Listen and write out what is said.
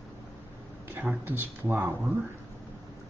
Cactus flower.